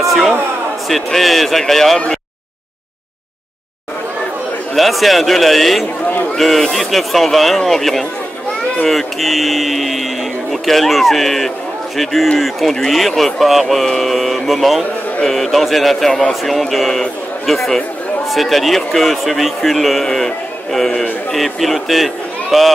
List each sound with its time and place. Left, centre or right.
0.0 s a sound: centre
0.8 s a man's voice: centre
4.7 s a man's voice: centre